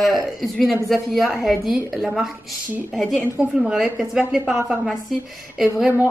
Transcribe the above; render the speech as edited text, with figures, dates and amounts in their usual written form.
زوينة بزاف هي هادي la marque Chi. هادي عندكم في المغرب كتباع في les parapharmacies et vraiment.